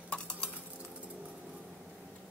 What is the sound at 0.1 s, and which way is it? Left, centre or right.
Dishes, centre.